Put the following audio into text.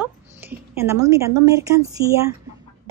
Y andamos mirando mercancía.